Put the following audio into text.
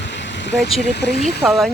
Ввечері приїхала.